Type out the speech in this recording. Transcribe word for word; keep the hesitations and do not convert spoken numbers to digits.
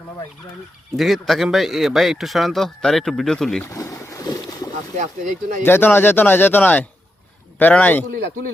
দেখি তাকিম ভাই, এ ভাই একটু সরান তো, তার একটু ভিডিও তুলি। আস্তে আস্তে, যাইতো না। যাইতো না, যাইতো না, যাইতো না, প্যারা নাই। তুলিলা তুলিলা।